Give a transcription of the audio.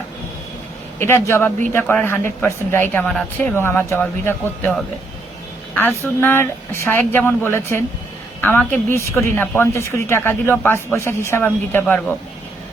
এটার জবাবদিহিতা করার 100% রাইট আমার আছে এবং আমার জবাবদিহিতা করতে হবে। আল সুন্নাহর শায়েখ যেমন বলেছেন, আমাকে 20 কোটি না 50 কোটি টাকা দিলেও 5 পয়সার হিসাব আমি দিতে পারবো।